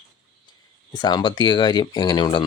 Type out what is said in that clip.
സാമ്പത്തിക കാര്യം എങ്ങനെയുണ്ടെന്ന്.